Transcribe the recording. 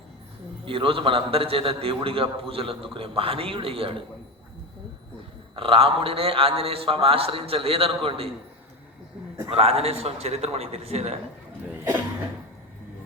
ఈరోజు మనందరి చేత దేవుడిగా పూజలు అందుకునే మహనీయుడయ్యాడు. రాముడినే ఆంజనేయ స్వామి ఆశ్రయించలేదనుకోండి, మరి ఆంజనేయ స్వామి చరిత్ర మనకి తెలిసేదా?